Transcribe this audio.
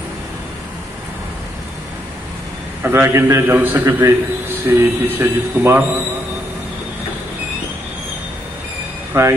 അഡ്രാക്കിന്റെ general secretary Shri P C Ajith Kumar, Frank.